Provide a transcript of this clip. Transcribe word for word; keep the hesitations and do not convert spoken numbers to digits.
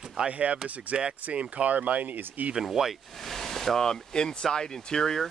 I have this exact same car. Mine is even white. Um, inside interior,